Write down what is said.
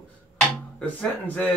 The sentence